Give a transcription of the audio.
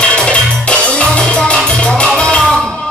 Ram pam,